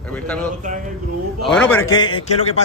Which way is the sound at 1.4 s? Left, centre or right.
Centre.